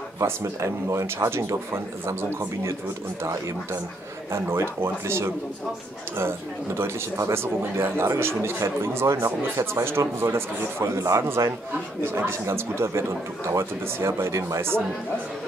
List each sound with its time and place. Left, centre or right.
0.2 s speech: right
4.3 s speech: right